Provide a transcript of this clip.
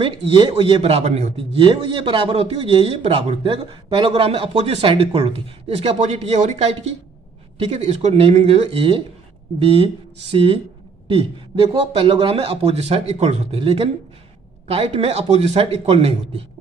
ये और ये बराबर नहीं होती, ये और ये बराबर होती है, ये बराबर होती है। पैरेललोग्राम में opposite side equal होती है, इसके अपोजिट ये हो रही काइट की, ठीक है। तो इसको नेमिंग दे दो A B C T। देखो पैरेललोग्राम में opposite side equal होती है, लेकिन काइट में opposite side equal नहीं होती।